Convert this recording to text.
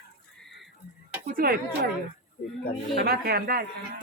ผู้ช่วย ผู้ช่วยอยู่ สามารถแทนได้ค่ะ